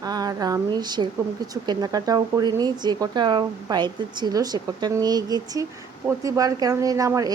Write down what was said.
আর আমি সেরকম কিছু কেনাকাটাও করিনি, যে কটা বাড়িতে ছিল সে কটা নিয়ে গেছি। প্রতিবার কেন জানি না আমার।